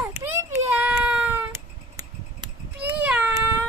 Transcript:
Priya, Priya.